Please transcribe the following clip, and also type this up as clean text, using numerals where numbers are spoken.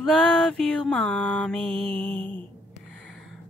Love you, Mommy.